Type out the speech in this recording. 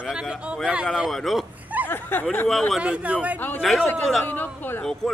Oyagala wano, oli wa wano nnyo, naye okola. Olina okukola. Okola.